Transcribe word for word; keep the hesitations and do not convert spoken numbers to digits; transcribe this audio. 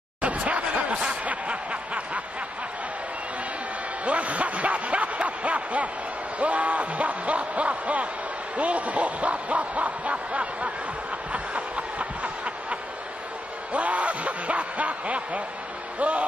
Temenos.